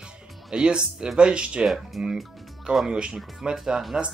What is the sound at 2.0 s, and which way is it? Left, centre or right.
Speech, centre.